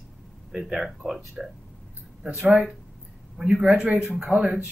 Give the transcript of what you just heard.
with their college debt. That's right. When you graduate from college,